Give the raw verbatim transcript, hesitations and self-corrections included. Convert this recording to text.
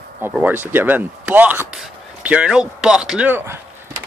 On peut voir ici qu'il y avait une porte. Puis une autre porte là.